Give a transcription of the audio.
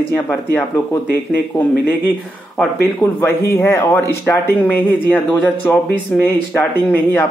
जी हाँ भर्ती आप लोग को देखने को मिलेगी और बिल्कुल वही है। और स्टार्टिंग में ही जी हाँ 2024 में स्टार्टिंग में ही आप।